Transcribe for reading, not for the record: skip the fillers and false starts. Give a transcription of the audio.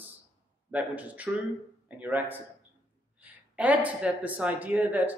That which is true and your accident. Add to that this idea that